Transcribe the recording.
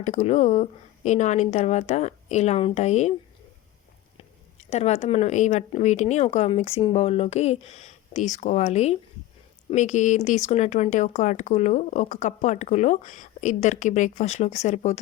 అటుకులు ఈ నానిన తర్వాత ఇలా ఉంటాయి. తర్వాత మనం వీటిని ఒక మిక్సింగ్ బౌల్లోకి తీసుకోవాలి. మీకు తీసుకున్నటువంటి ఒక కప్పు అటుకులు ఇద్దరికి బ్రేక్ఫాస్ట్లోకి సరిపోతుంది.